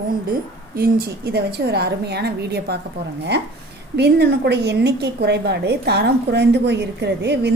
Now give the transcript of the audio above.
பூண்டு, இஞ்சி இதை வச்சு ஒரு அருமையான வீடியோ பார்க்க போகிறோங்க. விந்தணுக்களுடைய எண்ணிக்கை குறைபாடு, தரம் குறைந்து போய் இருக்கிறது.